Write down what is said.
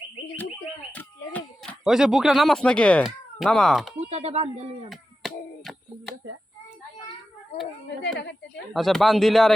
ওই যে বুকটা নামাস নাকি? নামা। আচ্ছা, বান দিলে আর।